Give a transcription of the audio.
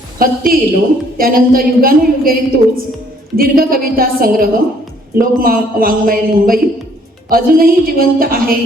हत्ती इलो, त्यानंतर युगानुयुगे तूच दीर्घ कविता संग्रह, लोकवाङ्मय मुंबई, अजूनही जिवंत आहे.